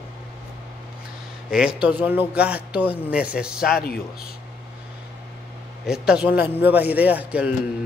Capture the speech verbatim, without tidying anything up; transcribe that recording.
Estos son los gastos necesarios. Estas son las nuevas ideas que el